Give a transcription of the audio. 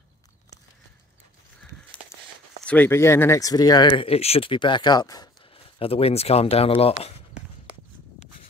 Sweet, but yeah, in the next video it should be back up. The wind's calmed down a lot.